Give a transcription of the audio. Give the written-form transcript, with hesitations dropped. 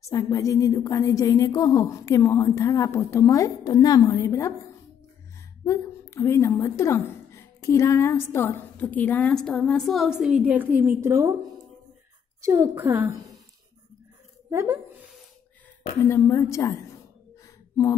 શાકભાજીની દુકાને જઈને કહો કે મોહનથાળ આપો તો મળે? તો ના મળે, બરાબર. હવે નંબર 3, કિરાણા સ્ટોર. તો કિરાણા સ્ટોરમાં શું આવશે વિદ્યાર્થી મિત્રો? ચોખા, બરાબર. નંબર 4.